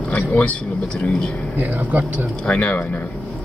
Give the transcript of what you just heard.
I always feel a bit rude. Yeah, I've got to. I know, I know.